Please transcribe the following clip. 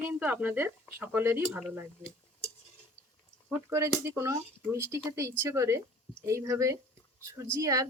কিন্তু আপনাদের সকলেরই ভালো লাগবে। হুট করে যদি কোনো মিষ্টি খেতে ইচ্ছে করে, এইভাবে সুজি আর